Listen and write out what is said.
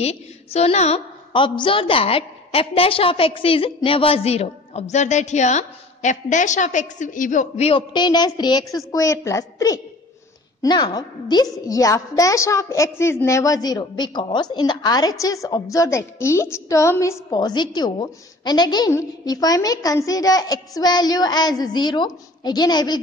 So now observe that f dash of x is never 0. Observe that here f dash of x we obtained as 3x square plus 3. Now this f dash of x is never 0 because in the RHS observe that each term is positive, and again if I may consider x value as 0, again I will